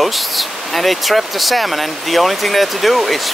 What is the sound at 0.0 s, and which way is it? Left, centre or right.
Speech, centre.